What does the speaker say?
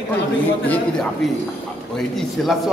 ඒ ඉතින් අපි ඔය ඉතින් ඉස්සෙල්ලත්.